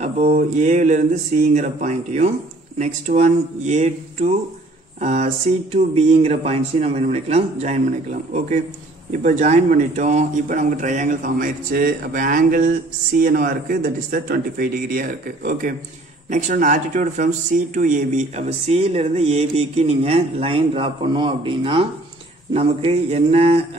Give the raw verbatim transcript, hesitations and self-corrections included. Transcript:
அப்போது ஏவிலிருந்து சிங்கிற பாயிண்ட்டையும் next one A to C to பிங்கிற பாயிண்ட்ஸையும் நம்ம என்ன பண்ணிக்கலாம், ஜாயின் பண்ணிக்கலாம். ஓகே, இப்போ ஜாயின் பண்ணிட்டோம். இப்போ நமக்கு ட்ரையாங்கிள் ஃபார்ம் ஆயிடுச்சு. அப்போ ஆங்கிள் சி என்னவா இருக்குது, that is the twenty five டிகிரியாக இருக்குது. Okay, next one altitude from C to A B. அப்போ சியிலிருந்து ஏபிக்கு நீங்கள் லைன் ட்ரா பண்ணோம் அப்படின்னா நமக்கு என்ன